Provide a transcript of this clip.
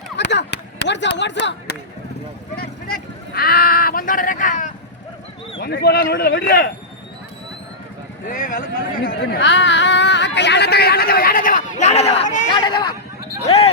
ಅಕ್ಕ, ಓಡ್ಸ ಓಡ್ಸ. ಆ ಬಂದೋಡ್ರಿ ಅಕ್ಕ. ಒಂದು ಫೋನ ನೋಡ್ರಿ ಬಿಡ್ರಿ. ಆ, ಅಕ್ಕ, ಯಾಡದೇವ ಯಾಡದೇವ ಯಾಡದೇವ ಯಾಡದೇವ ಯಾಡದೇವ.